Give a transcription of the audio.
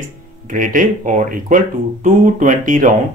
Greater or equal to 220 round.